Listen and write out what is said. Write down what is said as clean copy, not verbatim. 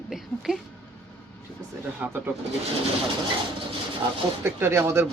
ওকে, ঠিক আছে, এটা হাতাটা খুবই সুন্দর হাতা। আর প্রত্যেকটারই আমাদের।